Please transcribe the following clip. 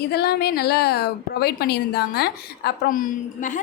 இதெல்லாமே நல்லா ப்ரொவைட் பண்ணியிருந்தாங்க. அப்புறம்.